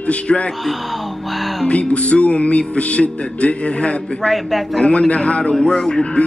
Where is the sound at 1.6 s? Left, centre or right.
Left.